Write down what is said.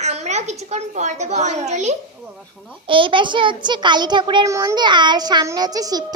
আমরাও কিছুক্ষণ পর দেবো অঞ্জলি। এই পাশে হচ্ছে কালী ঠাকুরের মন্দির আর সামনে হচ্ছে শিব।